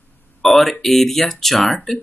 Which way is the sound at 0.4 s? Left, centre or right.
Centre.